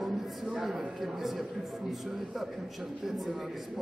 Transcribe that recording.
Condizioni perché vi sia più funzionalità, più certezza nella risposta.